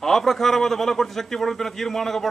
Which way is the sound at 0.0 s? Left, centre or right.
Centre.